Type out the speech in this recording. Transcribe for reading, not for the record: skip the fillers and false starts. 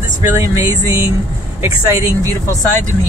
This really amazing, exciting, beautiful side to me.